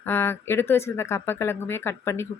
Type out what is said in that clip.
எடுத்து வச்சுருந்த கப்பக்கிழங்குமே கட் பண்ணி.